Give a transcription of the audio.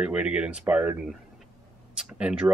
Way to get inspired and draw.